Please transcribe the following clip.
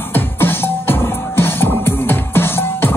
(no speech)